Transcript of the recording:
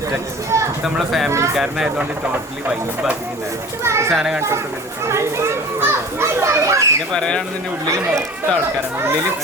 നമ്മളെ ഫാമിലിക്കാരനായതുകൊണ്ട് ടോട്ടലി വൈബാക്കിയിട്ടുണ്ടായിരുന്നു. ഈ സാധനം കാണിച്ചു കൊടുത്തത്. പിന്നെ പറയാനാണെന്നുണ്ടെങ്കിൽ ഉള്ളിൽ മൊത്തം ആൾക്കാരാണ്. ഉള്ളിൽ.